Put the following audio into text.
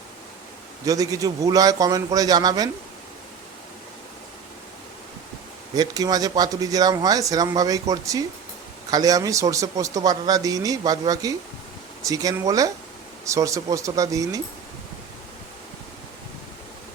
যদি কিছু ভুল হয় কমেন্ট করে জানাবেন। ভেটকি মাছের পাতুরি যেরম হয় সেরমভাবেই করছি, খালি আমি সর্ষে পোস্ত বাটাটা দিইনি, বাদবাকি চিকেন বলে সর্ষে পোস্তটা দিইনি।